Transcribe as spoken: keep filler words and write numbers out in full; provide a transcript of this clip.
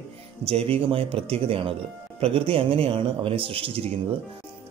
ജൈവികമായ പ്രത്യേകതയാണത്. പ്രകൃതി അങ്ങനെയാണ് അവനെ സൃഷ്ടിച്ചിരിക്കുന്നത്.